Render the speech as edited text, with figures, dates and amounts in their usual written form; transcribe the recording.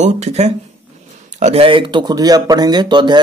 ठीक है, अध्याय 1 तो खुद ही आप पढ़ेंगे, तो अध्याय